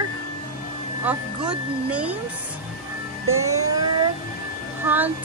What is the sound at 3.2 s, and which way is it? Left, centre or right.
Music, right.